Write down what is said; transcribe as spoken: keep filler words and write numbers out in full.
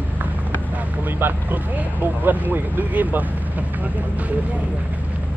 លុយបានគ្រប់ដូបវិនមួយឌឺគេបើ។